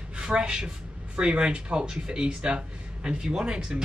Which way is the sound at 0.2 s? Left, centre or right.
Centre.